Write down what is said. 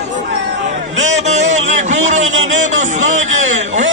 Nema ovde guranja, nema snage.